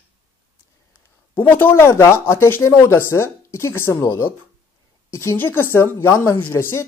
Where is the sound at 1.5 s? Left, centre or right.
Left.